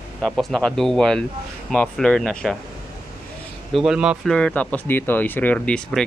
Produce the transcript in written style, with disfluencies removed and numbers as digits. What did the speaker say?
Tapos naka dual muffler na siya. Dual muffler, tapos dito is rear disc brake.